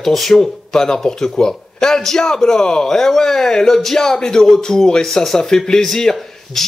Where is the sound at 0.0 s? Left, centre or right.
Centre.